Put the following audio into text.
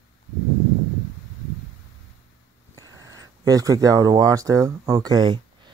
Just click that on the roster. Okay.